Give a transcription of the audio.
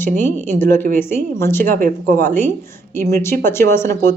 ఇందులోకి వేసి మంచిగా వేపుకోవాలి. ఈ మిర్చి పచ్చివాసన.